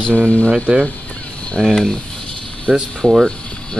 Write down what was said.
In right there, and this port